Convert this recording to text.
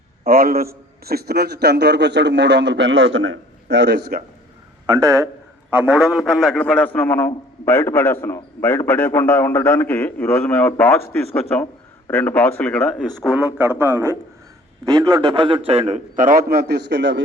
వాళ్ళు 6th నుంచి 10th వరకు వచ్చాడు 300 పెన్నులు అవుతున్నాయి యావరేజ్గా. అంటే ఆ 300 పెన్నులు ఎక్కడ పడేస్తున్నాం మనం? బయట పడేస్తున్నాం. బయట పడేయకుండా ఉండడానికి ఈరోజు మేము బాక్స్ తీసుకొచ్చాం. 2 బాక్సులు ఇక్కడ ఈ స్కూల్లో కడతాం. అవి దీంట్లో డిపాజిట్ చేయండి. తర్వాత మేము తీసుకెళ్ళి అవి.